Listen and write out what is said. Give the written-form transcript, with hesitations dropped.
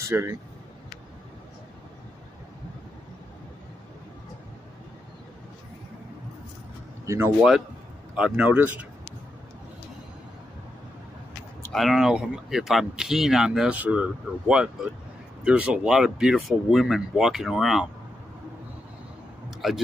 City. You know what I've noticed? I don't know if I'm keen on this or what, but there's a lot of beautiful women walking around. I